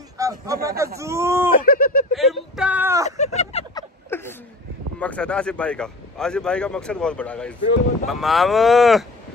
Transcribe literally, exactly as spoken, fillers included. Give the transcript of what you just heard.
मकसद है आसिफ भाई का, आसिफ भाई का मकसद बहुत बड़ा है। मामा।